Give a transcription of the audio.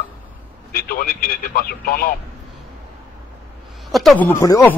Détourné qui n'était pas sur ton nom. Attends, vous me prenez. Oh,